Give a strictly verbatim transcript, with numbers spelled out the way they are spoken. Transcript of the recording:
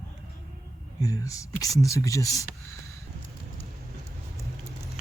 Görüyoruz. İkisini de sökeceğiz.